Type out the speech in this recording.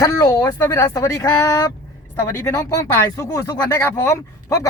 ฮัลโหลสวัสดีครับ สวัสดีพี่น้องป้องป่ายสุขุสุขคนนะครับผมพบกับ